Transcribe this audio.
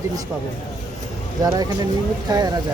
জিনিস পাবেন। যারা এখানে নিয়মিত খায় এরা।